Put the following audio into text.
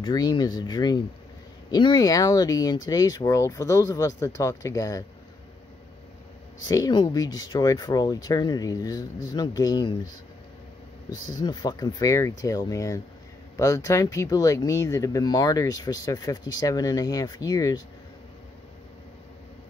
Dream is a dream. In reality, in today's world, for those of us that talk to God, Satan will be destroyed for all eternity. There's no games. This isn't a fucking fairy tale, man. By the time people like me that have been martyrs for 57 and a half years,